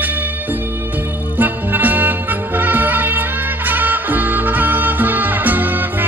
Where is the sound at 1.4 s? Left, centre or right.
Right.